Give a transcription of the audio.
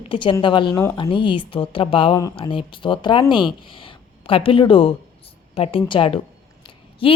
చెందవలను అని ఈ స్తోత్ర భావం అనే స్తోత్రాన్ని కపిలుడు పఠించాడు. ఈ